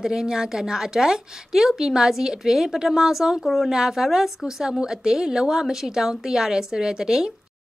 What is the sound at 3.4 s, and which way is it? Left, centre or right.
Speech, centre.